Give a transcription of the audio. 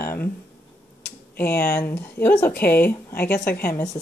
And it was okay. I guess I kind of missed the